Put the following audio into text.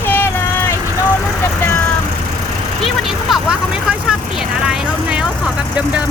ท่เลยฮีโน่รุ่นเดิมๆพี่คนนี้เขาบอกว่าเขาไม่ค่อยชอบเปลี่ยนอะไรเขาไงเขาขอแบบเดิมๆ.